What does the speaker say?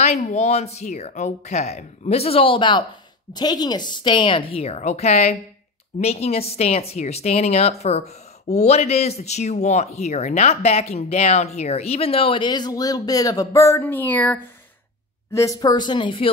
Nine Wands here. Okay. This is all about taking a stand here, okay? Making a stance here, standing up for what it is that you want here and not backing down here. Even though it is a little bit of a burden here, this person, they feel